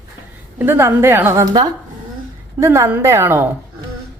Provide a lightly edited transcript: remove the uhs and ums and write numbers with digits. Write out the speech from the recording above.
ഇത് നന്ദയാണോ? നന്ദ, ഇത് നന്ദയാണോ?